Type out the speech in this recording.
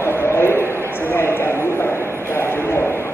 Tập thể ấy sẽ ngày càng vững mạnh và trưởng thành.